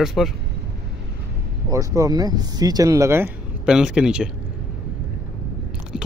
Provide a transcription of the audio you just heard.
पर, और इस पर हमने सी चैनल लगाए पैनल्स के नीचे।